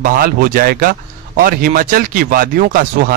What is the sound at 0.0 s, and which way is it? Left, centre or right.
A man's voice, right.